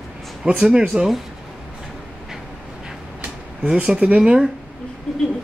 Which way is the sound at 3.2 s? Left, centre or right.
Right.